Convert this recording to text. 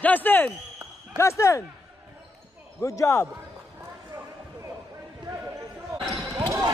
Justin! Justin! Good job.